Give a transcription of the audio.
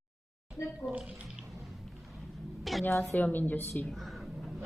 안녕하세요, 민주 씨.